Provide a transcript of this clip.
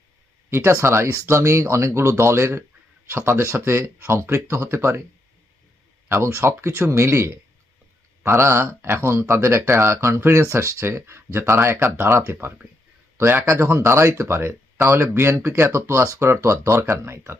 এটা ছাড়া ইসলামী অনেকগুলো দলের তাদের সাথে সম্পৃক্ত হতে পারে এবং সব কিছু মিলিয়ে তারা এখন তাদের একটা কনফিডেন্স আসছে যে তারা একা দাঁড়াতে পারবে। তো একা যখন দাঁড়াইতে পারে, তাহলে বিএনপিকে এত তোয়াজ করার তো আর দরকার নাই তাদের।